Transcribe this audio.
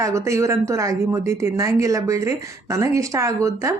ಆಗುತ್ತೆ. ಇವರಂತೂ ರಾಗಿ ಮುದ್ದೆ ತಿನ್ನಂಗಿಲ್ಲ ಬಿಡ್ರಿ, ನನಗೆ ಇಷ್ಟ ಆಗುತ್ತೆ.